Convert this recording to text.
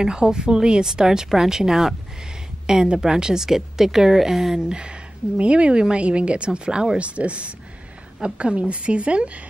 And hopefully it starts branching out and the branches get thicker, and maybe we might even get some flowers this upcoming season.